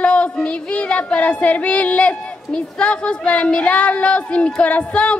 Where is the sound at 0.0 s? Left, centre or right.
Left.